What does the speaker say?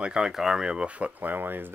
Like army of a Foot Clan one of these